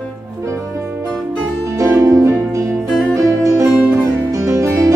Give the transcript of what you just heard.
(no speech)